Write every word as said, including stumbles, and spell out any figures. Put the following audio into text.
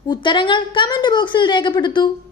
ഉത്തരങ്ങൾ കമന്റ് ബോക്സിൽ രേഖപ്പെടുത്തൂ.